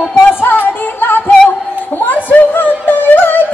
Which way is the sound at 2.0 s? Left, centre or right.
Left.